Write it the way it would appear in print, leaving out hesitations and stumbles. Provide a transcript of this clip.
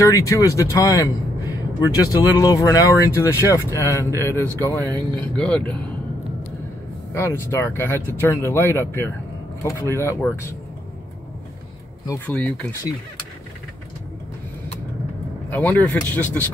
32 is the time. We're just a little over an hour into the shift, and it is going good. God, it's dark. I had to turn the light up here. Hopefully that works. Hopefully you can see. I wonder if it's just the